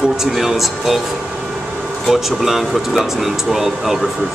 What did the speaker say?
40 mils of Ocho Blanco 2012 El Refugio.